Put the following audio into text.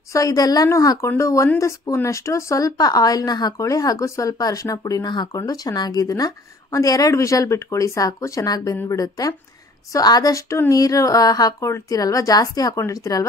So ಇದೆಲ್ಲನೂ ಹಾಕೊಂಡು ಒಂದು ಸ್ಪೂನಷ್ಟು ಸ್ವಲ್ಪ ಆಯಿಲ್ನ ಹಾಕೊಳ್ಳಿ ಹಾಗೂ ಸ್ವಲ್ಪ ಅರಿಶಿನ ಪುಡಿನ ಹಾಕೊಂಡು ಚೆನ್ನಾಗಿ ಇದನ್ನು ಒಂದು 2 ವಿಷಲ್ ಬಿಟ್ಕೊಳ್ಳಿ ಸಾಕು, ಚೆನ್ನಾಗಿ ಬೆಂದ್ಬಿಡುತ್ತೆ. ಸೊ ಆದಷ್ಟು ನೀರು ಹಾಕೊಳ್ತೀರಲ್ವ, ಜಾಸ್ತಿ ಹಾಕೊಂಡಿರ್ತೀರಲ್ವ.